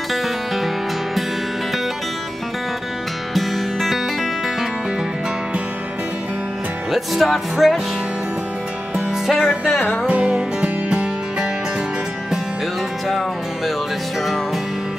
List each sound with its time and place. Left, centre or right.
3.3 s music: centre
6.9 s music: centre
9.3 s music: centre
10.0 s music: right